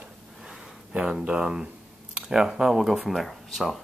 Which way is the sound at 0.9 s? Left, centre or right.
Right.